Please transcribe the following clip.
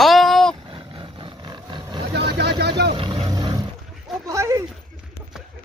आओ। आ जाओ आ जाओ आ जाओ। ओ भाई।